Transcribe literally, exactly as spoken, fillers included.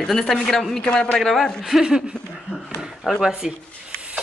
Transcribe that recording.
¿Dónde está mi, mi cámara para grabar? Algo así.